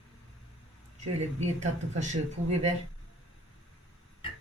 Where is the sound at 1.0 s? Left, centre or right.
Centre.